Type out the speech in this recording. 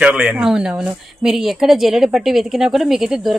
అవునవును, మీరు ఎక్కడ జల్లెడ పట్టి వెతికినా కూడా మీకైతే.